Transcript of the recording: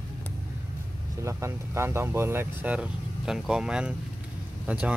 Silahkan tekan tombol like, share, dan komen. Dan jangan